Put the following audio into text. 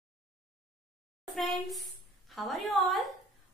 Friends, how are you all?